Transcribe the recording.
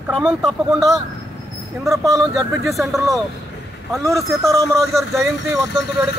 క్రమం తప్పకుండా ఇంద్రపాలెం జడ్బిడ్జి సెంటర్లో అల్లూరి సీతారామరాజు గారి జయంతి వర్ధంతి వేడుకలు.